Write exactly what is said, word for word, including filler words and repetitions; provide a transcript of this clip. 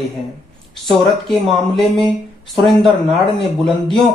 हैं। शोहरत के मामले में सुरेंद्र नाड़ ने बुलंदियों।